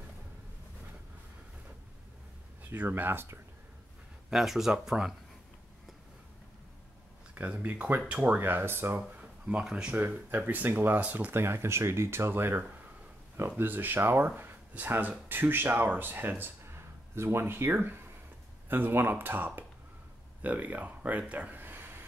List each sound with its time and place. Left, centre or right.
2.7 s speech: right
4.3 s speech: centre
7.3 s speech: right
9.1 s a sound: centre
9.7 s speech: centre
9.9 s speech: right
11.3 s speech: right
14.3 s a sound: right
14.9 s speech: right